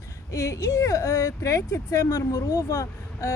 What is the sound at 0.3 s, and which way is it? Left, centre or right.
Speech, left.